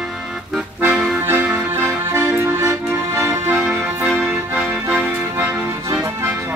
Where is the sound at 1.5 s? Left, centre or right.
Right.